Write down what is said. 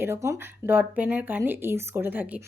এরকম ডট পেনের কালি ইউজ করে থাকি।